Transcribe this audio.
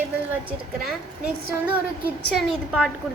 Table வச்சுருக்கிறேன். Next வந்து ஒரு கிச்சன் இது பாட்டு.